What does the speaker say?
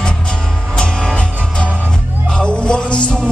I watched the